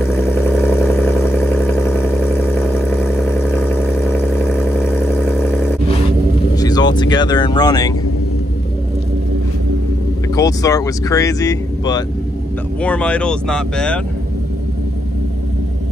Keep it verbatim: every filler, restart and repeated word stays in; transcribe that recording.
She's all together and running. The cold start was crazy, but the warm idle is not bad.